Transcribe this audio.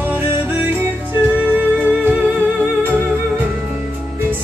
Whatever you do.